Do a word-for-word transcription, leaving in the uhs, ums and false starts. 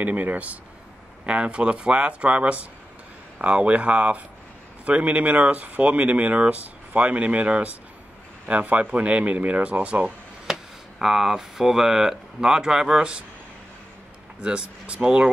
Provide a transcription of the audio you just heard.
Millimeters. And for the flat drivers, uh, we have three millimeters, four millimeters, five millimeters, and five point eight millimeters also. Uh, for the nut drivers, the smaller